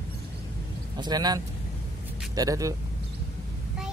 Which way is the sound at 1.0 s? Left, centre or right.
Centre.